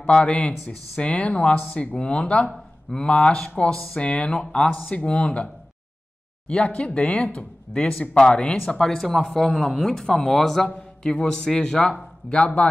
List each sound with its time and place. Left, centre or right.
0.0 s speech: centre
3.7 s speech: centre
4.0 s speech: left
6.4 s speech: centre